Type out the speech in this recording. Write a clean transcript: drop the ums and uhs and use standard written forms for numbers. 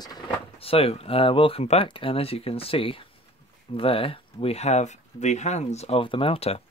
So, welcome back, and as you can see, there we have the hands of the Mauta.